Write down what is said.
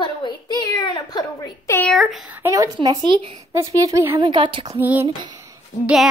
Puddle right there and a puddle right there. I know it's messy. That's because we haven't got to clean down.